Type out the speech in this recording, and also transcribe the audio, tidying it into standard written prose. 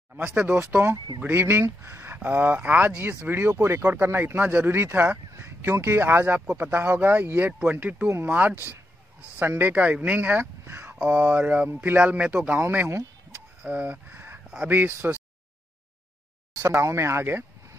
नमस्ते दोस्तों, good evening. आज इस वीडियो को रिकॉर्ड करना इतना ज़रूरी था क्योंकि आज आपको पता होगा ये 22 मार्च संडे का इवनिंग है और फ़िलहाल मैं तो गांव में हूँ। अभी गांव में आ गए।